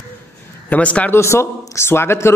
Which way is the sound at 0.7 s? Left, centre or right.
Centre.